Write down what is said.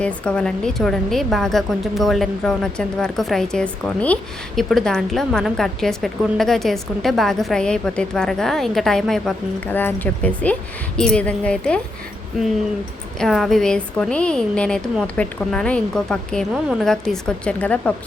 చేసుకోవాలండి. చూడండి, బాగా కొంచెం గోల్డెన్ బ్రౌన్ వచ్చేంత వరకు ఫ్రై చేసుకొని ఇప్పుడు దాంట్లో మనం కట్ చేసి గుండగా చేసుకుంటే బాగా ఫ్రై అయిపోతాయి త్వరగా, ఇంకా టైం అయిపోతుంది కదా అని చెప్పేసి ఈ విధంగా అయితే అవి వేసుకొని నేనైతే మూత పెట్టుకున్నాను. ఇంకో పక్క ఏమో మునగాకు తీసుకొచ్చాను కదా, పప్పు.